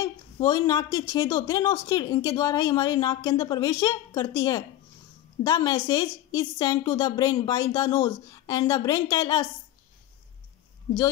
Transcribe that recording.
वो इन नाक के छेद होते हैं ना, नोस्ट्रिल, इनके द्वारा ही हमारे नाक के अंदर प्रवेश करती है। The message is sent to the brain by the nose and the brain tell us. जो।